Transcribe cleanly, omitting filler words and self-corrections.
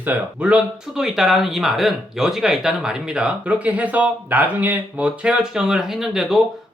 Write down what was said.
있어요. 물론 수도 있다라는 이 말은 여지가 있다는 말입니다. 그렇게 해서 나중에 뭐 체열 추정을 했는데도